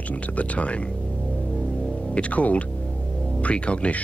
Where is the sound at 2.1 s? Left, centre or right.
Left.